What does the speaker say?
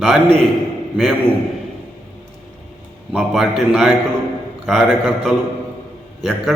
దాన్ని మేము మా పార్టీ నాయకులు, కార్యకర్తలు ఎక్కడ.